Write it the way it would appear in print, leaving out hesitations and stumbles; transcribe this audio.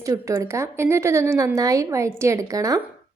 ഇട്ട് കൊടുക്കാം. എന്നിട്ടിതൊന്ന് നന്നായി വഴറ്റിയെടുക്കണം.